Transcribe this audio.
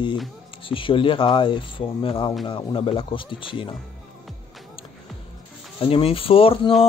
Si scioglierà e formerà una bella crosticina. Andiamo in forno.